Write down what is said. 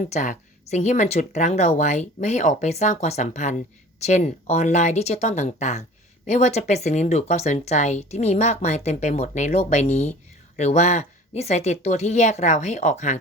จากสิ่งที่มันฉุดรั้งเราไว้ไม่ให้ออกไปสร้างความสัมพันธ์ เช่น ออนไลน์ดิจิตอลต่างๆ ไม่ว่าจะเป็นสิ่งดึงดูดความสนใจที่มีมากมายเต็มไปหมดในโลกใบนี้ หรือว่านิสัยติดตัวที่แยกเราให้ออกห่าง